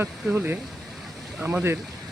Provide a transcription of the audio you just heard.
রাখতে হলে আমাদের।